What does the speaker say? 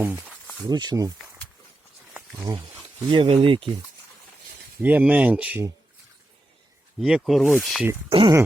Вручну. О, є великі, є менші, є коротші.